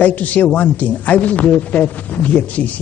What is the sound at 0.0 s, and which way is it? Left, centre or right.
Speech, centre.